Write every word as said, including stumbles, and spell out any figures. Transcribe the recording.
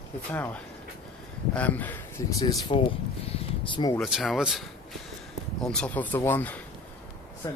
The tower. Um, you can see there's four smaller towers on top of the one.